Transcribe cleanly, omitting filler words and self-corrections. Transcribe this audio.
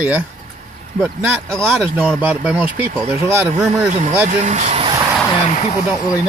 But not a lot is known about it by most people. There's a lot of rumors and legends, and people don't really